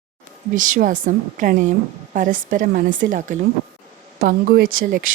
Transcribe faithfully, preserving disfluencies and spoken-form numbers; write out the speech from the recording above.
വിശ്വാസം, പ്രണയം, പരസ്പര മനസ്സിലാക്കലും പങ്കുവെച്ച ലക്ഷ്യ.